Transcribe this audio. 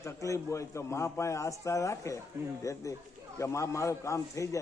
તકલીફ હોય તો મા પાસે આસ્થા રાખે એટલે કે મા મારું કામ થઈ જાય.